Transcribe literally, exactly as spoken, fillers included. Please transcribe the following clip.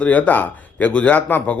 હતા તે ગુજરાતમાં ભગવાન.